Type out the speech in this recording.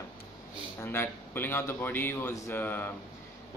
And that pulling out the body was.